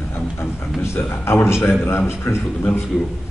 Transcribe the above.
I missed that. I would just add that I was principal at the middle school.